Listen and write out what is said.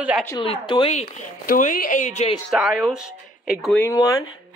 Actually, three AJ Styles, a green one.